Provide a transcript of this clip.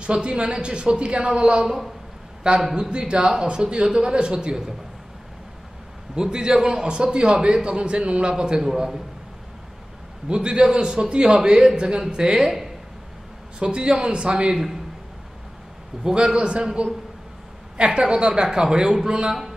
সতী মানে হচ্ছে, সতী কেন বলা হলো? তার বুদ্ধিটা অসতী হতে পারে, সতী হতে পারে। বুদ্ধি যখন অসতী হবে তখন সে নোংরা পথে দৌড়াবে। বুদ্ধি যখন সতী হবে, যখন সে সতী যেমন স্বামীর উপকার করে সেরকম করবে। একটা কথার ব্যাখ্যা হয়ে উঠল না।